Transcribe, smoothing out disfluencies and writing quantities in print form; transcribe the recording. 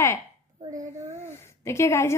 देखिए गाइस।